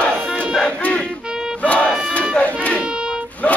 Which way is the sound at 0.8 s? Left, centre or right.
Left.